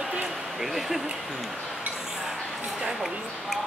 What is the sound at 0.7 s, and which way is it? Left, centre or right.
Speech, centre.